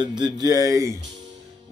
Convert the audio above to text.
The day.